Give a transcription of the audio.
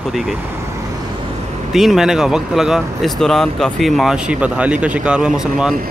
को दी गई। 3 महीने का वक्त लगा। इस दौरान काफ़ी माशी बदहाली का शिकार हुए मुसलमान।